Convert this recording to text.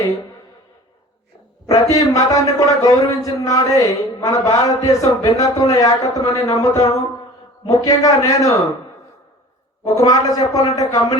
ప్రతి మతాన్ని కూడా గౌరవించిన నాడే మన భారతదేశం భిన్నత్వంలో ఏకత్వం అని నమ్ముతాము. ముఖ్యంగా నేను ఒక మాట చెప్పాలంటే.